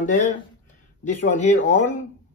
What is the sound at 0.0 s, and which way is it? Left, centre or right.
Speech, left.